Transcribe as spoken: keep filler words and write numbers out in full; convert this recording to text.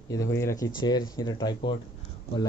ये देखो, ये रखी चेयर, ये रहा ट्राइपॉड और।